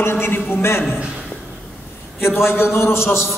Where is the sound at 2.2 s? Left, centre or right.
Left.